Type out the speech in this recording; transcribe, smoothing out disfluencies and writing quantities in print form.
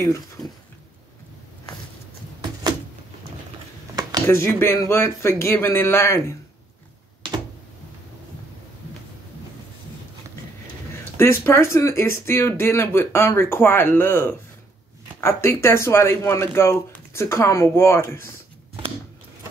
Beautiful. Because you've been what? Forgiving and learning. This person is still dealing with unrequited love. I think that's why they want to go to calmer waters.